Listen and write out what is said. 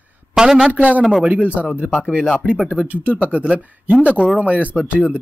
பல நாட்களாக நம்ம வடிவேல் சாரை வந்துட்டு பார்க்கவே இல்லை. அப்படிப்பட்டவர் ட்விட்டர் பக்கத்துல இந்த கொரோனா வைரஸ் பற்றி வந்துட்டு.